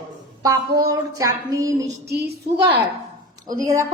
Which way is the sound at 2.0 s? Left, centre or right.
Right.